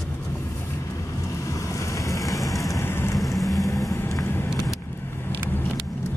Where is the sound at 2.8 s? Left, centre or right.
Left.